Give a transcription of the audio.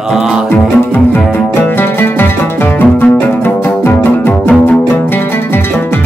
(no speech)